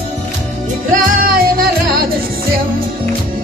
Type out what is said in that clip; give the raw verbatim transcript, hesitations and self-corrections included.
Играя на радость всем.